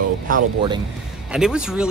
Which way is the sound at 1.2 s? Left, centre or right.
Centre.